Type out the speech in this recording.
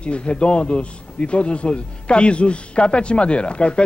Redondos, de todos os pisos. Carpete de madeira. Carpete.